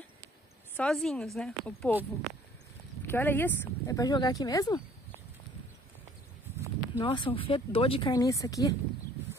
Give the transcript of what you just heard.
Sozinhos, né? O povo. Porque olha isso, é pra jogar aqui mesmo? Nossa, um fedor de carniça aqui.